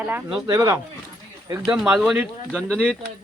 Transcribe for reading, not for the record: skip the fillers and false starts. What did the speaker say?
मस्त. हे बघा, एकदम मालवणीत झणझणीत.